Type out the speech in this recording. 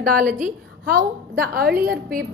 Methodology, how the earlier people.